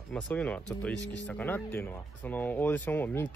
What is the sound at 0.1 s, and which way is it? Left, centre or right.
Speech, centre.